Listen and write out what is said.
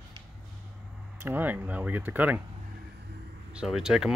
All right, now we get to cutting. So we take them